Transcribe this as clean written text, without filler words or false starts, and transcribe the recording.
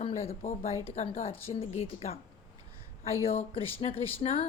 లేదు, పో బయటకంటూ అరిచింది గీతిక. అయ్యో కృష్ణ కృష్ణ.